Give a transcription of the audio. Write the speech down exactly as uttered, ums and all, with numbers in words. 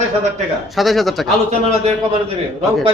হাজার টাকা। সাতাশ হাজার টাকা। আলোচনার মাধ্যমে কমানো যাবে। রং।